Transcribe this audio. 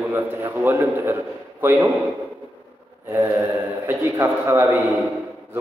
መፍትሒ ክህበሉ እንድሕር ኮይኑ፣ ሕጂ ካብቲ ከባቢ።